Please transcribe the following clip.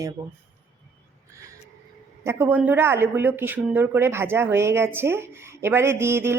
নেব। দেখো বন্ধুরা, আলুগুলো কি সুন্দর করে ভাজা হয়ে গেছে। এবারে দিয়ে দিলাম।